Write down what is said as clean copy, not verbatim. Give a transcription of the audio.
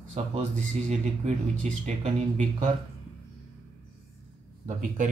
Suppose this is a liquid which is taken in beaker. The beaker